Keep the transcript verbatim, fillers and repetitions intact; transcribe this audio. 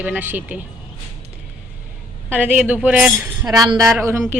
না শীতে। আর এদিকে দুপুরের রান্দার ওরকম।